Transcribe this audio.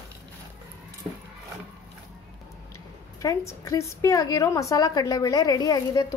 Friends, crispy ಆಗಿರೋ ಮಸಾಲ ಕಡಲೆಬೇಳೆ ರೆಡಿಯಾಗಿದೆ.